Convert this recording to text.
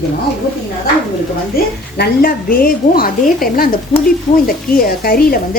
ஊற்றிங்கன்னா தான் உங்களுக்கு வந்து நல்லா வேகும். அதே டைமில் அந்த புளிப்பும் இந்த கறியில் வந்து.